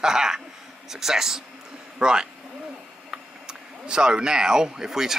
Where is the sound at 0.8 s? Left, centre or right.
Centre.